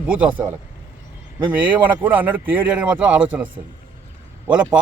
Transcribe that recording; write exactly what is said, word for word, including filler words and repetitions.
Booth వస్తాయి వాళ్ళకి. మేము ఏమనకుండా అన్నట్టు క్రియేట్ చేయడానికి మాత్రం ఆలోచన వస్తుంది వాళ్ళ.